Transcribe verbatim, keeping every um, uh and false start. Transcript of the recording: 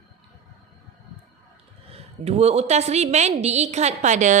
Dua utas riben diikat pada